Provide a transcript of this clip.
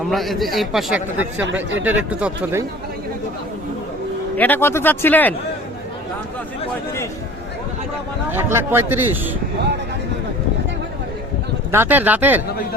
আমরা এই যে এই পাশে একটা দেখছি, আমরা এটার একটু তথ্য দেই। এটা কত চাচ্ছিলেন? 1,35,000। দাঁতের? দাঁতের?